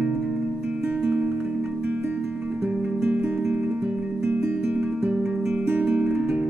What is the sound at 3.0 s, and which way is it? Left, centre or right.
Music, right.